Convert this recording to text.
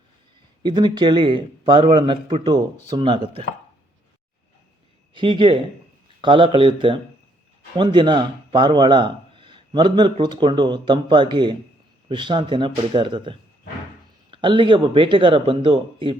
ಇದನ್ನು ಕೇಳಿ ಪಾರಿವಾಳ ನಕ್ಬಿಟ್ಟು ಸುಮ್ಮನಾಗುತ್ತೆ. ಹೀಗೆ ಕಾಲ ಕಳೆಯುತ್ತೆ. ಒಂದಿನ ಪಾರಿವಾಳ ಮರದ ಮೇಲೆ ಕುಳಿತುಕೊಂಡು ತಂಪಾಗಿ ವಿಶ್ರಾಂತಿಯನ್ನು ಪಡಿತಾ ಇರ್ತದೆ. ಅಲ್ಲಿಗೆ ಒಬ್ಬ ಬೇಟೆಗಾರ ಬಂದು ಈ